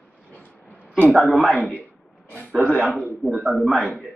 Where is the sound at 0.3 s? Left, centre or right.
Left.